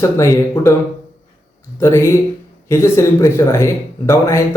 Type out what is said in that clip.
दिसत नाहीये कुठं, तर हे जे सेलिंग प्रेशर आहे डाऊन आहे.